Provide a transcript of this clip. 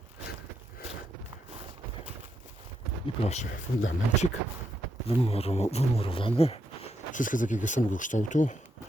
I proszę, fundamencik wymurowany. Wszystko takiego samego kształtu.